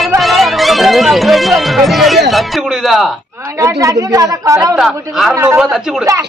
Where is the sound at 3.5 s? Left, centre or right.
Right.